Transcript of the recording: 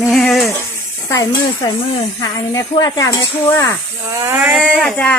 ใส่มือ ใส่มือค่ะ อันนี้แม่ครัวจ้า แม่ครัว แม่ครัวจ้า